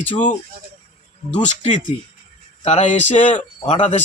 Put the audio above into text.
কিছু দুষ্কৃতী তারা এসে হঠাৎ।